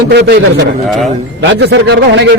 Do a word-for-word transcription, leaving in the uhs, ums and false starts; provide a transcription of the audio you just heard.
ಅಂತ ಹೇಳ್ತಾ ಇದ್ದಾರೆ ಸರ್. ರಾಜ್ಯ ಸರ್ಕಾರದ ಹೊಣೆಗೇಡು.